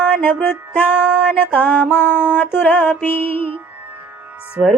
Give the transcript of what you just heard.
न वृद्धा न कामातुरपि.